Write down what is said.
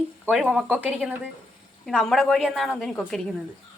കോഴി കൊക്കരിക്കുന്നത്? നമ്മുടെ കോഴി എന്നാണോ അതിന് കൊക്കരിക്കുന്നത്?